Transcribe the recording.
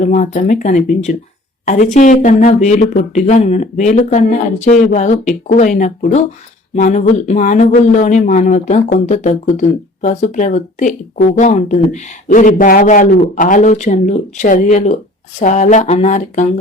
మాత్రమే కనిపించును. అరిచేయ కన్నా వేలు పొట్టిగా నుండును. వేలు కన్నా అరిచేయ భాగం ఎక్కువైనప్పుడు మానవుల్లోని మానవత్వం కొంత తగ్గుతుంది. పశు ప్రవృత్తి ఎక్కువగా ఉంటుంది. వీరి భావాలు, ఆలోచనలు, చర్యలు చాలా అనాగరికంగా.